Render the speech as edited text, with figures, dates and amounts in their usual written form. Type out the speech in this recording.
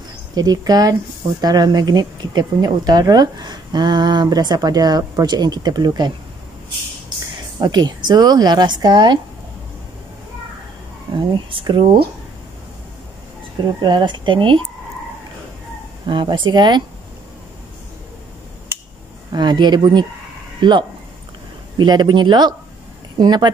Jadikan utara magnet kita punya utara berdasar pada projek yang kita perlukan. Okey, so laraskan. Ni skru pelaras kita ni. Pastikan dia ada bunyi lock. Bila ada bunyi lock, nampak.